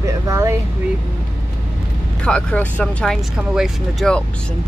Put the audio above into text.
Bit of valley we cut across sometimes, come away from the drops and